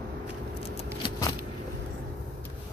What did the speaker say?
(no speech)